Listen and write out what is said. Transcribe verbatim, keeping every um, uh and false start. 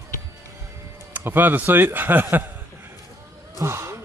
I found a seat.